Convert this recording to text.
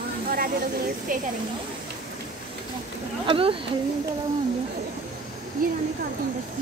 और आधे लोग यहीं स्टे करेंगे। अब हेलमेट वाला। ये जाने कार के अंदर।